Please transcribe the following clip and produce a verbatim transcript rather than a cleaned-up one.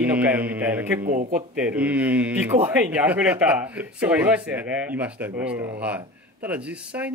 いのかよみたいな、結構怒ってるピコ愛にあふれた人がいましたよね。いましたいました。はい。ただ実際。